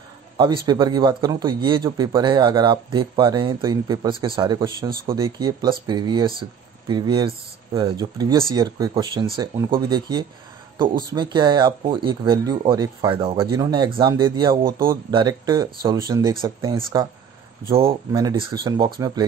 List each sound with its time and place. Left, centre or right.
0.4 s speech: centre